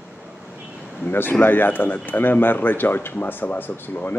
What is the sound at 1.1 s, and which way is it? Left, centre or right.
Speech, left.